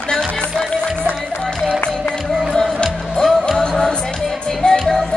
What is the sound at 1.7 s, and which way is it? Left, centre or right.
Music, left.